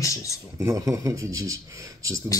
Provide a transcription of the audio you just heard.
300. No, widzisz, 300.